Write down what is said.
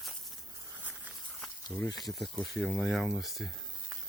Горішки також є в наявності.